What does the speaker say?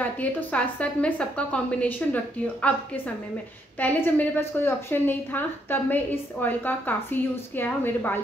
जाती है, तो साथ साथ मैं सबका कॉम्बिनेशन रखती हूँ अब के समय में। पहले जब मेरे पास कोई ऑप्शन नहीं था तब मैं इस ऑयल का काफ़ी यूज़ किया है और मेरे बाल।